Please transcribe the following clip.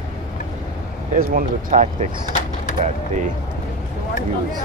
Here's one of the tactics that they use.